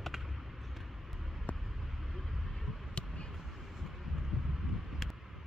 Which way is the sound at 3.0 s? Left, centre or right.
Left.